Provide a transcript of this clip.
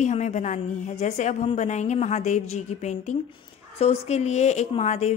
हमें बनानी है। जैसे अब हम बनाएंगे महादेव जी की पेंटिंग, सो उसके लिए एक महादेव।